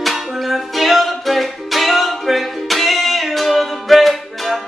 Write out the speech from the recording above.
Well, I feel the break, feel the break, feel the break. But I